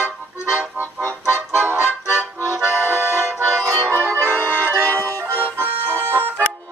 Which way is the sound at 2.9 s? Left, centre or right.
Right.